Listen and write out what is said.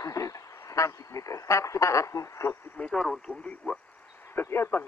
Bild. 20 Meter ist tagsüber offen, 40 Meter rund um die Uhr. Das Erdbahn.